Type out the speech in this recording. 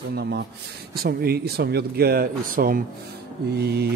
Ona ma i są JG, i są i